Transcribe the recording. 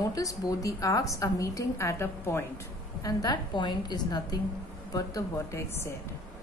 Notice both the arcs are meeting at a point, and that point is nothing but the vertex Z.